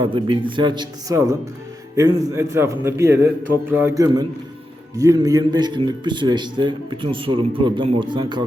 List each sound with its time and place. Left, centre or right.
0.0 s a man's voice: centre